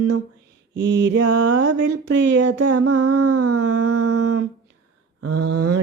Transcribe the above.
ഈ രാവിൽ പ്രിയതമാ.